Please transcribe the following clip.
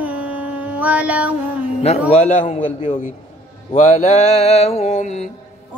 वला हुम ना, वला हुम गलती होगी, वला हुम।